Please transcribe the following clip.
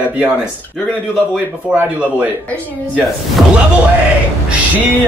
Be honest. You're gonna do level 8 before I do level 8. Are you serious? Yes. Level 8! She